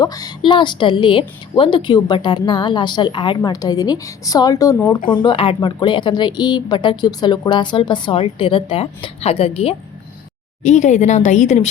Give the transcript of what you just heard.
ಲಾಸ್ಟಲ್ಲಿ ಒಂದು ಕ್ಯೂಬ್ ಬಟರ್ನ ಲಾಸ್ಟಲ್ಲಿ ಆ್ಯಡ್ ಮಾಡ್ತಾಯಿದ್ದೀನಿ. ಸಾಲ್ಟು ನೋಡಿಕೊಂಡು ಆ್ಯಡ್ ಮಾಡ್ಕೊಳ್ಳಿ, ಯಾಕಂದರೆ ಈ ಬಟರ್ ಕ್ಯೂಬ್ಸಲ್ಲೂ ಕೂಡ ಸ್ವಲ್ಪ ಸಾಲ್ಟ್ ಇರುತ್ತೆ. ಹಾಗಾಗಿ ಈಗ ಇದನ್ನು ಒಂದು 5 ನಿಮಿಷ.